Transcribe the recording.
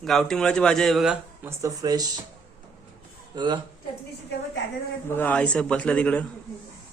गावठी मुळाची भाजी आहे बघा, मस्त फ्रेश बघा. बघा, आई साहेब बसल्या तिकडं.